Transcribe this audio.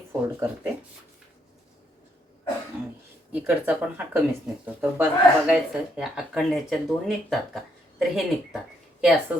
Fold करते. इकडचा पण हा कमीच निघतो. तर बघायचं, ह्या अखंड ह्याच्यात दोन निघतात का, तर हे निघतात. हे असं.